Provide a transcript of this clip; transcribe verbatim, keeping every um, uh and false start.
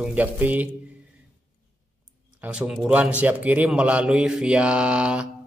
Japri, langsung buruan siap kirim melalui via.